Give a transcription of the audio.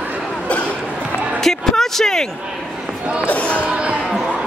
Keep pushing.